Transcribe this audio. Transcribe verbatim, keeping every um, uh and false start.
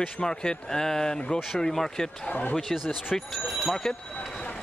Fish market and grocery market, which is a street market.